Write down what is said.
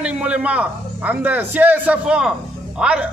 மூலியமா அந்த CISF.